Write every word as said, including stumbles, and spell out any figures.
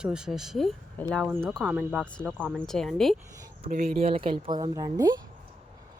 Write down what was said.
చూసేసి ఎలా ఉందో కామెంట్ బాక్స్లో కామెంట్ చేయండి. ఇప్పుడు వీడియోలోకి వెళ్ళిపోదాం రండి.